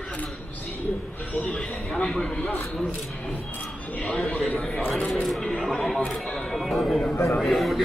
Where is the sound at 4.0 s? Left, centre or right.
Left.